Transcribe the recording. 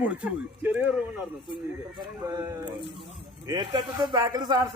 പൊളിച്ചു പോയി. ചെറിയ റൂമുണ്ടായിരുന്നു കുഞ്ഞിത്. ഏറ്റവും ബാക്കിൽ സാധനം.